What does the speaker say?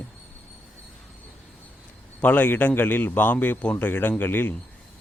பல இடங்களில், பாம்பே போன்ற இடங்களில்.